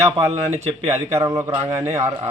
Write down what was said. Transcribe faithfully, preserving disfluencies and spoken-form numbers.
పాలన అని చెప్పి అధికారంలోకి రాగానే.